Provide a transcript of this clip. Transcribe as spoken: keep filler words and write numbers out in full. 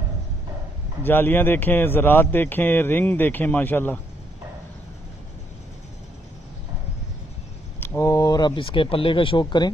जालियां देखें, ज़रात देखें, रिंग देखें माशाल्लाह। और अब इसके पल्ले का शौक करें।